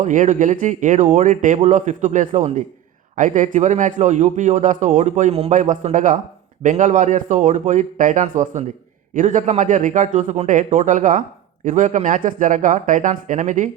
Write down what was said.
7 గెలిచి 7 ఓడి టేబుల్లో 5th ప్లేస్లో ఉంది. అయితే చివరి మ్యాచ్లో యూపీ యోధాస్తో ఓడిపోయి ముంబై వస్తుండగా బెంగాల్ వారియర్స్తో ఓడిపోయి టైటాన్స్ వస్తుంది. ఇరు జట్ల మధ్య రికార్డ్ చూసుకుంటే టోటల్గా 21 మ్యాచెస్ జరగగా టైటాన్స్ 8,